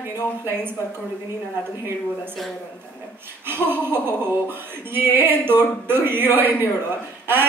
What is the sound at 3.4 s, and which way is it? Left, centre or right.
Speech, right.